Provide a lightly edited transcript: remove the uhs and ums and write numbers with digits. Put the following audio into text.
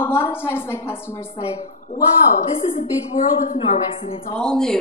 A lot of times my customers say, wow, this is a big world of Norwex and it's all new.